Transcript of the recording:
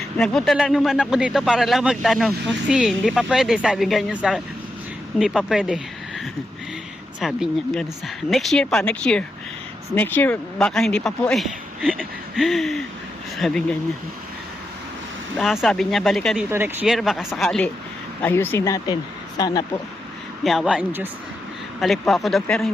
Nagpunta lang naman ako dito para lang magtanong. Kasi hindi pa pwede, sabi ganyan sa hindi pa pwede. Sabi niya, gano'n sa next year pa, next year. Next year, baka hindi pa po eh. Sabi ganyan. Baka sabi niya, balik ka dito next year, baka sakali. Ayusin natin. Sana po. May awa ang Diyos. Balik po ako doon, pero